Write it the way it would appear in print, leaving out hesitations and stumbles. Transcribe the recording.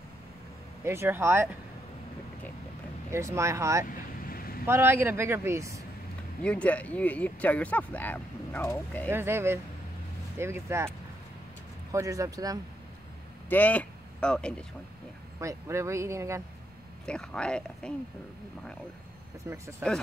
Here's your hot. Okay. Here's my hot. Why do I get a bigger piece? You tell yourself that. Oh, okay. There's David. David gets that. Hold yours up to them. Dave. Oh, and this one. Yeah. Wait, what are we eating again? I think hot. I think or mild. Let's mix this up. It was.